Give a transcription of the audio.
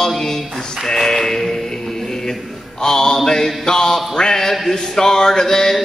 Longing to stay. I'll make a brand new start of this.